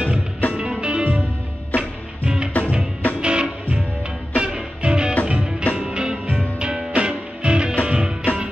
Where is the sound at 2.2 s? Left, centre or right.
Right.